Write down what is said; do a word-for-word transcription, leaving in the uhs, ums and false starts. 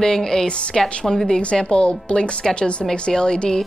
A sketch, one of the example blink sketches that makes the L E D.